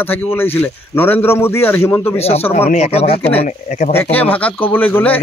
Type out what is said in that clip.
থাকিব লাগিছিলে। নৰেন্দ্ৰ মোদী আৰু হিমন্ত বিশ্ব শৰ্মাৰ ফটো দি কিনে একে ভাষাত ক'বলৈ গ'লে।